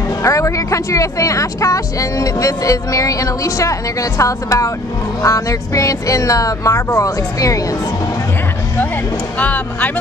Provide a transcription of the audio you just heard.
All right, we're here at Country USA in Oshkosh, and this is Mary and Alicia, and they're going to tell us about their experience in the Marlboro experience. Yeah, go ahead. I'm